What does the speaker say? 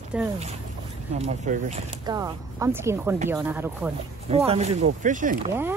เจอ Not my favorite. ก็อ้อมจะกินคนเดียวนะคะทุกคน Next time we can go fishing. Yeah.